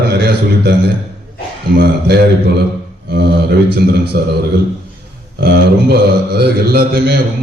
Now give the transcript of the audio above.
நிறையா சொல்லிட்டாங்க. நம்ம தயாரிப்பாளர் ரவிச்சந்திரன் சார் அவர்கள் ரொம்ப, அதாவது எல்லாத்தையுமே ரொம்ப.